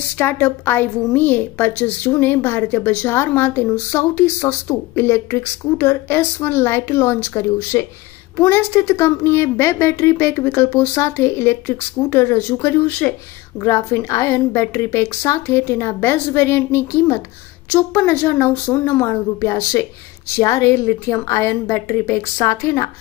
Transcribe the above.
Startup આઈવુમીએ 25 જૂને ભારતીય બજારમાં તેનું સૌથી સસ્તું electric scooter S1 light launch કર્યું છે. પુણે સ્થિત કંપનીએ બે બેટરી પેક વિકલ્પો સાથે ઇલેક્ટ્રિક સ્કૂટર રજૂ કર્યું છે. ગ્રાફિન ion battery pack સાથે તેના બેઝ વેરિયન્ટની કિંમત 54,999 રૂપિયા છે, જ્યારે lithium ion battery pack સાથેના